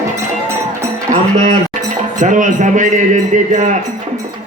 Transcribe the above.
आमदार सर्वसामान्य जनतेच्या.